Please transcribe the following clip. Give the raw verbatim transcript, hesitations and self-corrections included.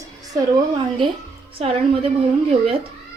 सर्व वांगे सारणमध्ये भरून घेऊयात.